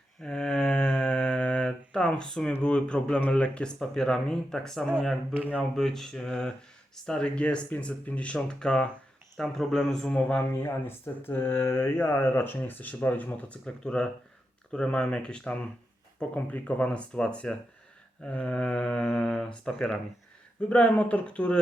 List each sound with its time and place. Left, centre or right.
0.2 s mantra: centre
4.9 s speech: centre
10.8 s speech: left